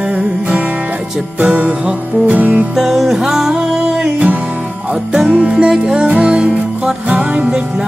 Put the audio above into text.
តែចិត្តពើហោះពុងទៅហើយ អត់តឹងភ្នែកអើយ ខាត់ហើយម្ដេច។